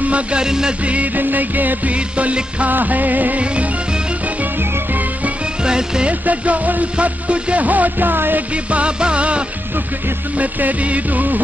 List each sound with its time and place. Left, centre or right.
0.0 s music: right
0.4 s music: centre
1.1 s music: right
2.1 s music: right
2.7 s music: right
5.6 s speech: centre
6.2 s music: right
8.7 s music: right